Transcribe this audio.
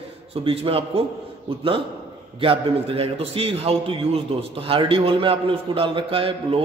सो बीच में आपको उतना गैप भी मिलता जाएगा। तो see how to use those. तो हार्डी होल में आपने उसको डाल रखा है, लो।